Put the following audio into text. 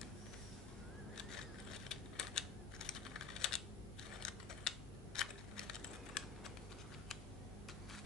(no speech)